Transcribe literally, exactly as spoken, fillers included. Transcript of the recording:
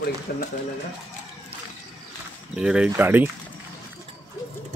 ये रही गाड़ी।